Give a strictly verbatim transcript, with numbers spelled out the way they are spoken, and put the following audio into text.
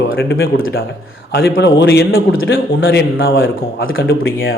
ரெண்டுமே கொடுத்துட்டாங்க. அதே போல் ஒரு எண்ணை கொடுத்துட்டு இன்னொரு எண் என்னவா இருக்கும், அது கண்டுபிடிங்க.